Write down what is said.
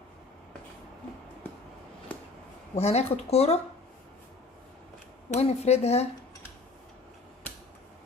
وهناخد كورة ونفردها.